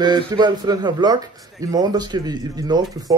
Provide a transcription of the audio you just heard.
Det var alt for den her vlog. I morgen der skal vi i North Before.